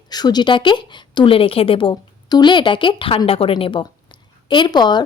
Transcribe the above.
সুজিটাকে তুলে রেখে দেব। তুলে এটাকে ঠান্ডা করে নেব। এরপর।